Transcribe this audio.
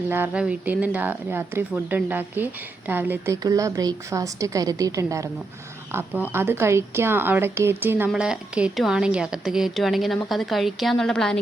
എല്ലാവരുടെ വീട്ടിൽ നിന്നും രാത്രി ഫുഡ് ഉണ്ടാക്കി രാവിലത്തേക്കുള്ള ബ്രേക്ക്ഫാസ്റ്റ് കരുതിയിട്ടുണ്ടായിരുന്നു. അപ്പോൾ അത് കഴിക്കാം, അവിടെ കയറ്റി നമ്മളെ കയറ്റുവാണെങ്കിൽ, അകത്ത് കയറ്റുവാണെങ്കിൽ നമുക്കത് കഴിക്കാമെന്നുള്ള പ്ലാനിങ്.